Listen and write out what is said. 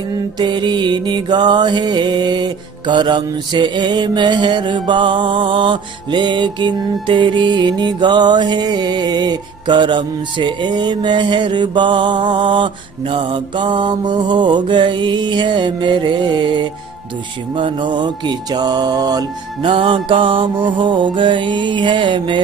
तेरी निगाहे करम से ए मेहरबान, लेकिन तेरी निगाहे करम से ए मेहरबान, नाकाम हो गई है मेरे दुश्मनों की चाल, नाकाम हो गई है मेरे।